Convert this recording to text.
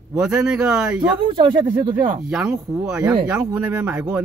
我在那个卓布脚下的时候都这样。羊湖啊，羊湖那边买过。